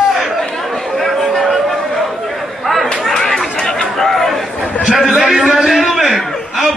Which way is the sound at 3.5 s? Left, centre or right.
Centre.